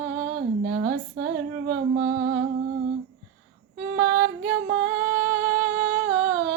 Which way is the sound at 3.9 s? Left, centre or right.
Right.